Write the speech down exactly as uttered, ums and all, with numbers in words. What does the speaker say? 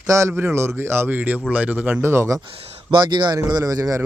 താല്പര്യമുള്ളവർക്ക് ആ വീഡിയോ ഫുള്ളായിട്ടൊന്ന് കണ്ടു നോക്കാം. ബാക്കി കാര്യങ്ങൾ വില വെച്ച കാര്യങ്ങൾ.